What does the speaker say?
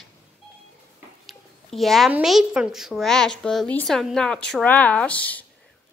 Yeah, I'm made from trash, but at least I'm not trash.